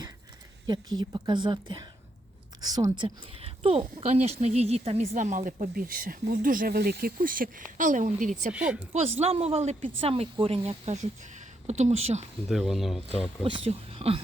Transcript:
Як її показати? Сонце. То, звісно, її там і зламали побільше. Був дуже великий кущик, але он, дивіться, позламували під самий корінь, як кажуть. Тому що Де воно так от? ось. Ага.